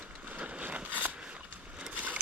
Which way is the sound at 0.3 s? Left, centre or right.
Right.